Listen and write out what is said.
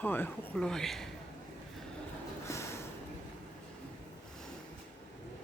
600 600.